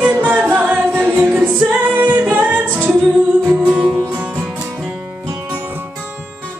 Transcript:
In my life, and you can say that's true.